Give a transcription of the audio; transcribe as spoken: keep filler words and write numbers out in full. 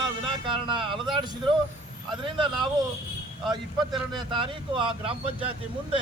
ವಿನಾಕಾರಣ ಅಲದಾಡಿಸಿದರು. ಅದರಿಂದ ನಾವು ಇಪ್ಪತ್ತೆರಡನೇ ತಾರೀಕು ಆ ಗ್ರಾಮ ಪಂಚಾಯತಿ ಮುಂದೆ.